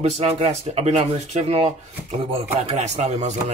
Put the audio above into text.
Aby se nám krásně, aby nám neščernala, aby byla taková krásná vymazlená.